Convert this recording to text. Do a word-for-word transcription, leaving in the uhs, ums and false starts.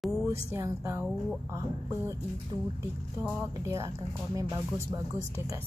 Those yang tahu apa itu TikTok, dia akan komen bagus-bagus dekat.